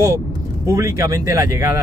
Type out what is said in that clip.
Públicamente la llegada.